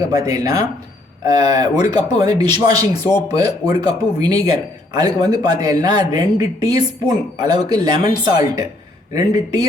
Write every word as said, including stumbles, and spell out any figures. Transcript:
பார்த்தீங்கன்னா ஒரு கப்பு வந்து டிஷ்வாஷிங் சோப்பு, ஒரு கப்பு வினிகர், அதுக்கு வந்து பார்த்தீங்கன்னா ரெண்டு டீஸ்பூன் அளவுக்கு லெமன் சால்ட்டு, ரெண்டு டீ.